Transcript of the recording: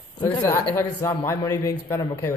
As long as it's not my money being spent, I'm okay with.